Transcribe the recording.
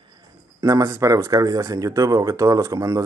Nada más es para buscar videos en YouTube o que todos los comandos.